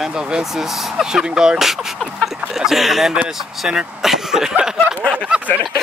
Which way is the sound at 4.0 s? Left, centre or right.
Centre.